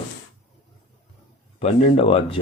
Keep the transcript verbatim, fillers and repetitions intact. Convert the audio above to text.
పన్నెండవ అధ్యాయం.